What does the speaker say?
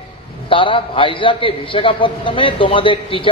তারা ভাইজাকে বিশাখাপত্তনমে তোমাদের টিচার।